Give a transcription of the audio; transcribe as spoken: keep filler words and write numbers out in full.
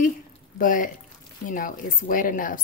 But you know, it's wet enough.